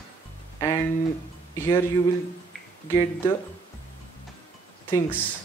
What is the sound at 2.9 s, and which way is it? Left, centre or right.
Speech, centre.